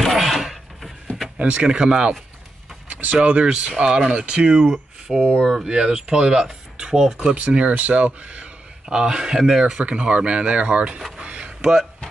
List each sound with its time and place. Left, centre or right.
0.0 s wood: centre
1.4 s speech: right
2.9 s vehicle: right
3.3 s speech: right
3.8 s speech: centre
5.4 s speech: centre
5.7 s speech: right
7.3 s speech: right
8.8 s speech: centre
9.8 s speech: right
11.1 s a sound: right